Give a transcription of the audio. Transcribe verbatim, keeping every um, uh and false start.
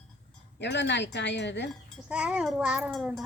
எவ்வளோ நாள் காயும் இது? காயம் ஒரு வாரம் ரெண்டு.